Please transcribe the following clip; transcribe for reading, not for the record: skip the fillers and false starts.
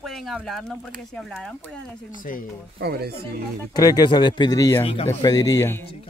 Pueden hablar, ¿no? Porque si hablaran, podían decir muchas cosas. Pobrecito. ¿Cree que se despediría? Despediría.